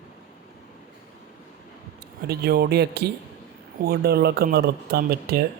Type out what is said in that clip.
ഒരു ജോഡിയാക്കി വീടുകളിലൊക്കെ നിർത്താൻ പറ്റിയ.